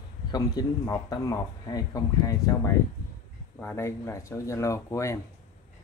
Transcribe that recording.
0918120267 và đây cũng là số Zalo của em.